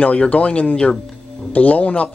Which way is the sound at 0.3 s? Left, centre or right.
Left.